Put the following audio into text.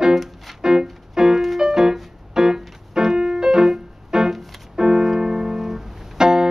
(no speech)